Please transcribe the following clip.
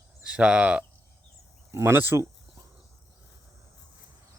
మనసు.